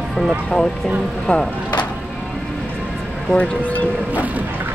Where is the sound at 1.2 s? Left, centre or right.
Centre.